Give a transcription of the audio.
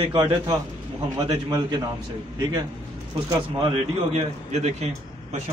एक ऑर्डर था मोहम्मद अजमल के नाम से, ठीक है, उसका सामान रेडी हो गया है। ये देखें। पशम।